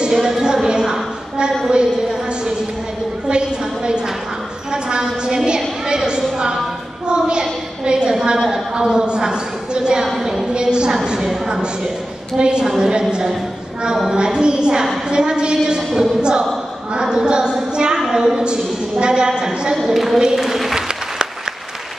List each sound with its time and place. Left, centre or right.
0.0 s a woman's voice: centre
8.4 s speech: centre
8.7 s a woman's voice: right
10.2 s a woman's voice: centre
10.5 s a woman's voice: right
14.1 s a woman's voice: right
19.8 s speech: centre